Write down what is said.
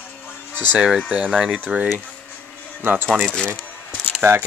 To say right there, 93, no, 23. Back.